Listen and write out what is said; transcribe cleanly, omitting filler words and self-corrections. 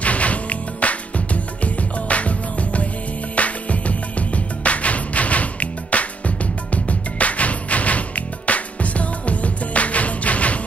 You do it all the wrong way. Some will tell you that you're wrong.